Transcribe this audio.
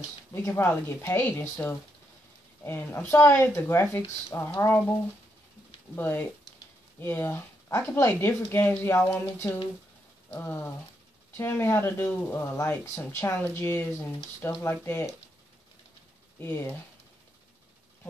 We can probably get paid and stuff. And I'm sorry if the graphics are horrible, but yeah, I can play different games if y'all want me to. Tell me how to do like some challenges and stuff like that. Yeah.